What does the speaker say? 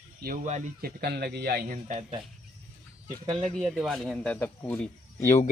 ये वाली चिटकन लगी है यहीं तक, चिटकन लगी है दीवार यहीं तक पूरी। ये।